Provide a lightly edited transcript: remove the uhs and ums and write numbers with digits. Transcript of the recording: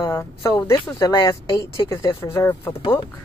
So this was the last 8 tickets that's reserved for the book.